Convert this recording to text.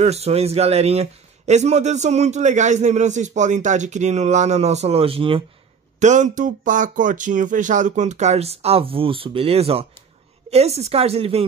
Versões, galerinha. Esses modelos são muito legais, lembrando, vocês podem estar adquirindo lá na nossa lojinha, tanto pacotinho fechado quanto cards avulso, beleza? Ó, esses cards ele vem